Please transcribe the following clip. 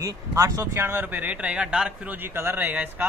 895 रुपए रेट रहेगा, डार्क फिरोजी कलर रहेगा इसका।